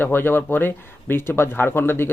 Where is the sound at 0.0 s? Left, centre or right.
Left.